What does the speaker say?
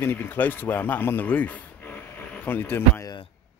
Even close to where I'm at. I'm on the roof. Currently doing my